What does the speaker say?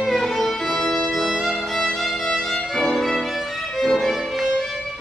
(no speech)